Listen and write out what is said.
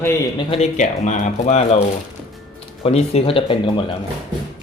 ไม่ค่อยได้แกะออกมา เพราะว่าเรา คนที่ซื้อเขาจะเป็นกันหมดแล้วไง